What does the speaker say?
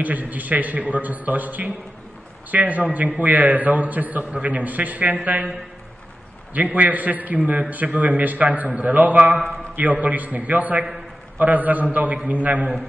W dzisiejszej uroczystości. Księżom dziękuję za uroczyste odprawienie mszy świętej. Dziękuję wszystkim przybyłym mieszkańcom Drelowa i okolicznych wiosek oraz zarządowi gminnemu